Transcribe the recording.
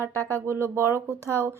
টাকাগুলো বড় কোথাও।